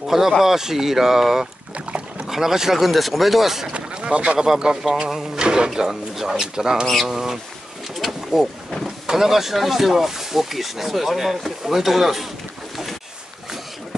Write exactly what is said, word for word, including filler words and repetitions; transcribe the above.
カナパシーラ金頭くんです。おめでとうございます。パンパカパンパンパン、ジャンジャンジャンジャラン。お、金頭にしては大きいですね。そうですね。おめでとうございます。